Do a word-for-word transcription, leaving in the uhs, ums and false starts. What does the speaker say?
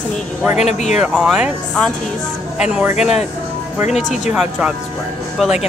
To meet you. We're gonna be your aunts. Aunties. And we're gonna we're gonna teach you how drugs work, but like in